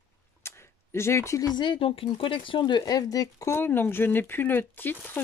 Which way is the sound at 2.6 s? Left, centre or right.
Left.